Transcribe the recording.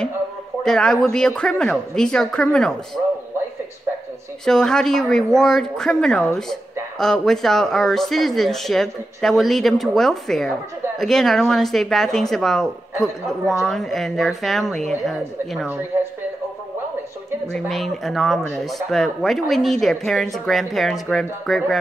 That I would be a criminal. These are criminals. So how do you reward criminals without our citizenship that will lead them to welfare? Again, I don't want to say bad things about Wong and their family, remain anonymous. But why do we need their parents, grandparents, great-grandparents?